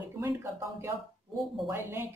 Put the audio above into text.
Recommend करता हूं कि आप वो मोबाइल लें।